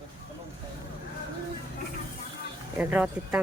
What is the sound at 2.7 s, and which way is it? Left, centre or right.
Speech, centre.